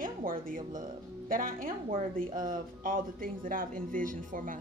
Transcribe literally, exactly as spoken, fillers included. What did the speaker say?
Am worthy of love, that I am worthy of all the things that I've envisioned for myself.